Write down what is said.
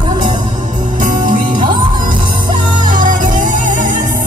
위험한 사랑에.